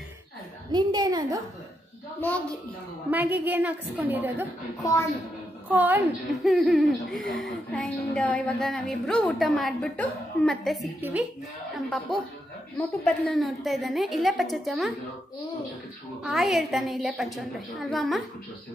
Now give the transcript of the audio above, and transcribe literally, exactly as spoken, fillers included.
ನಿಂದೇನದು? Maggi. ಮ್ಯಾಗಿಗೆ ಏನು ಹಾಕ್ಸ್ಕೊಂಡಿರೋದು? Corn. Corn. And ಇವಾಗ ನಾವಿಬ್ಬರು ಊಟ ಮಾಡಿಬಿಟ್ಟು ಮತ್ತೆ ಸಿಗ್ತೀವಿ. ನಮ್ಮ ಪಾಪು ಮೋಟು ಪತ್ಲು ನೋಡ್ತಾ ಇದ್ದಾನೆ. ಇಲ್ಲೇ ಪಚ್ಚಮ್ಮ ಆಯ್ ಹೇಳ್ತಾನೆ, ಇಲ್ಲೇ ಪಚ್ಚ ಅಂದರೆ ಅಲ್ವಾ ಅಮ್ಮ?